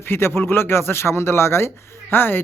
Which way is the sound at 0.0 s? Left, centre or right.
Left.